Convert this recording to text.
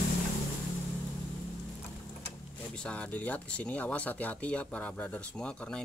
Ya, bisa dilihat ke sini, awas hati-hati ya para brother semua, karena